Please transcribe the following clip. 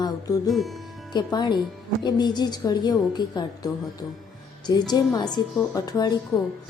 આવતું દૂધ કે પાણી એ બીજી જ ઘડીએ ઓકી કાઢતો હતો. જે જે માસિકો, અઠવાડિકો.